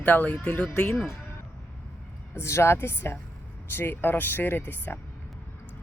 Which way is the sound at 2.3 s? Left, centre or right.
Left.